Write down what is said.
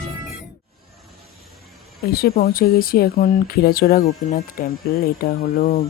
এসে পৌঁছে গেছি এখন ক্ষীরাচোরা গোপীনাথ টেম্পল। এটা হলো